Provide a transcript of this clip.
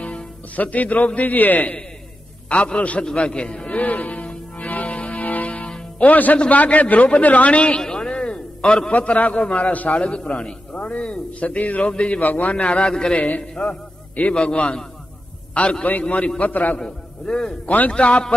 सती द्रौपदी जी है, आपरो सत भाखे है। ओ सत भाखे द्रौपद राणी और पत राखो म्हारा साळग प्राणी। सती द्रौपदी जी भगवान ने आराध करे, हाँ। हे भगवान, और कोई म्हारी पत राखो, कोई तो आप।